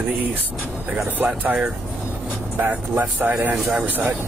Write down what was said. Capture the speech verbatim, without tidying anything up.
In the east, they got a flat tire, back left side and driver's side.